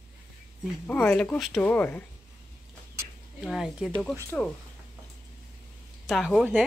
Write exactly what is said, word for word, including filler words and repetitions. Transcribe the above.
Ó, ela gostou, é. Ai, tia Dô gostou. Tá arroz, né?